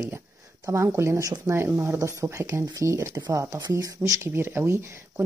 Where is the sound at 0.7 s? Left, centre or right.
Right.